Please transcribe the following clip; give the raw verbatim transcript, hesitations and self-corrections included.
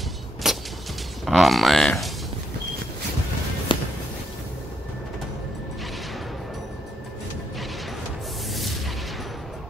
Oh man.